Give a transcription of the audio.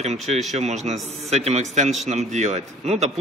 Что еще можно с этим extension ом делать. Ну, допустим,